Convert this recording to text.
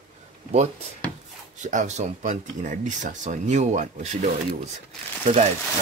But she have some panty in a this, some new one where she don't use. So guys,